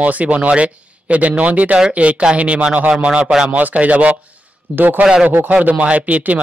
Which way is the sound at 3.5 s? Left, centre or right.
Right.